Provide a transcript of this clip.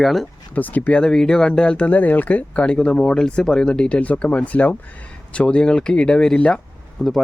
അപ്പോൾ സ്കിപ്പ് ചെയ്യാതെ വീഡിയോ കണ്ടാൽ തന്നെ നിങ്ങൾക്ക് കാണിക്കുന്ന മോഡൽസ്, പറയുന്ന ഡീറ്റെയിൽസൊക്കെ മനസ്സിലാവും. ചോദ്യങ്ങൾക്ക് ഇടവരില്ല. ഒന്ന്.